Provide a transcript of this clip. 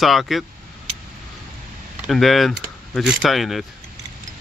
Socket, and then I just tighten it.